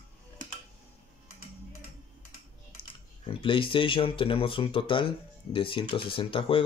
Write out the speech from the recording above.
En PlayStation tenemos un total de 160 juegos.